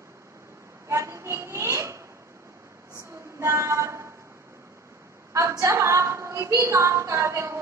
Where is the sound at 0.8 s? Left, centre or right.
Right.